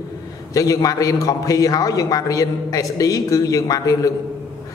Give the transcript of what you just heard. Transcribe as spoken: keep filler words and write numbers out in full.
អញ្ចឹងយើងបានរៀន Compy ហើយយើងបានរៀន S D គឺយើងបានរៀនលើក។